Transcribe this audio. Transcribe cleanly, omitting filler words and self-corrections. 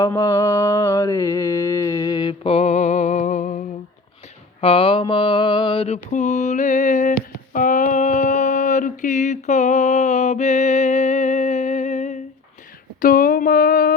আমারে পথ। আমার ফুলে আর কি কবে তোমার।